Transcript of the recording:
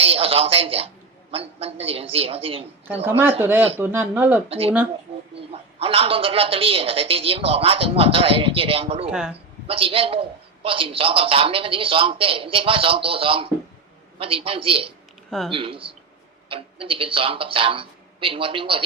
เอาสองใส่จ้ะมันสิเป็นสี่มันที่หนึ่ง กันเข้ามาตัวใดเอาตัวนั้นเนาะรถปูเนาะ เอาน้ำเบิ่งกับลอตเตอรี่น่ะแต่ที่มันออกมาถึงงวดเท่าไหร่เนี่ยเจ๊แดงบ่รู้ ค่ะ มันสิแม่นบ่ถิ่มสองกับสามเนี่ยมันสิมีสองเต้มันสิมาสองตัวสองมันสิพันสี่ ค่ะ มันสิเป็นสองกับสามเป็นงวดหนึ่งงวด